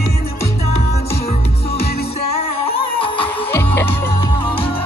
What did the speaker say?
Live without you, so baby stay.